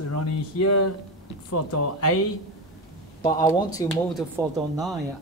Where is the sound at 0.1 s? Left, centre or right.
Left.